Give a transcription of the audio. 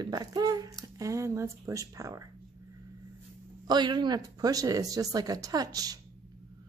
Back there, and let's push power. Oh, you don't even have to push it. It's just like a touch.